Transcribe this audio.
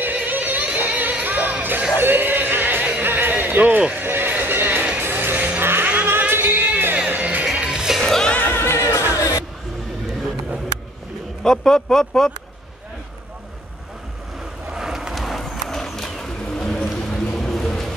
So. Hopp, hopp, hopp, hopp.